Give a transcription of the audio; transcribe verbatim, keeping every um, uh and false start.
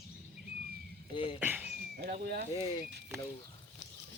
ए. टाकूया. ए लव.